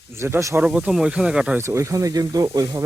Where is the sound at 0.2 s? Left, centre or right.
Centre.